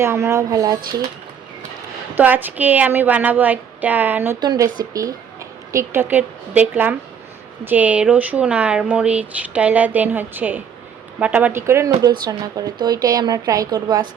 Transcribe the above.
আমরাও ভালো আছি। তো আজকে আমি বানাবো একটা নতুন রেসিপি। টিকটকে দেখলাম যে রসুন আর মরিচ টাইলা দেন হচ্ছে বাটাবাটি করে নুডলস রান্না করে, তো ওইটাই আমরা ট্রাই করবো আজকে।